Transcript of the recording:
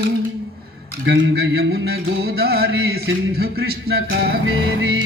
Ganga Yamuna Godari Sindhu Krishna Kaveri.